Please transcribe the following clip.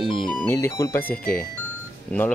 Y mil disculpas si es que no lo